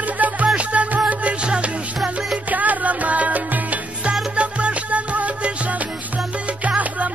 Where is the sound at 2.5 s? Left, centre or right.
Right.